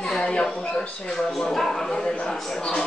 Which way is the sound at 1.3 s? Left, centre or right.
Centre.